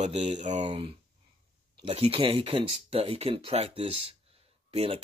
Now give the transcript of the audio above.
Whether like he couldn't practice being a